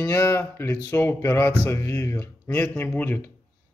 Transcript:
Меня лицо упираться в вивер. Нет, не будет.